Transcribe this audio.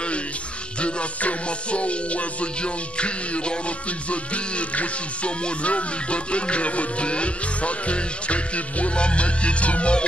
Did I sell my soul as a young kid? All the things I did, wishing someone helped me, but they never did. I can't take it, will I make it to my